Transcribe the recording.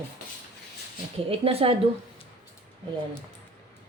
Okay, 8 na sado. Ayan.